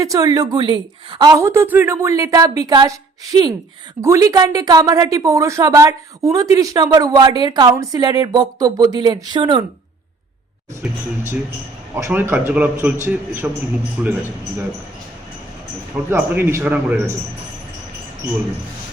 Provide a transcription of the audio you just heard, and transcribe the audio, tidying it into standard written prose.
চলল গুলি। আহত তৃণমূল নেতা বিকাশ সিং। গুলিকাণ্ডে কামারহাটি পৌরসভার 29 নম্বর ওয়ার্ডের কাউন্সিলরের বক্তব্য দিলেন, শুনুন। চলছে, অসামাজিক কার্যকলাপ চলছে, এসব মুখ খুলে গেছে বিধায়ক। সবচেয়ে আপনাকে নিশানা করে গেছে, কি বলবেন?